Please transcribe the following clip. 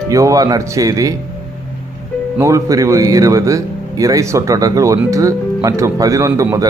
யோவான் நற்செய்தி நூல் பிரிவு 20, இறை சொற்றொடர்கள் 1 மற்றும் 11 முதல்.